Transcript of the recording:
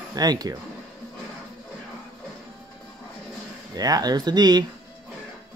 Thank you. Yeah, there's the knee.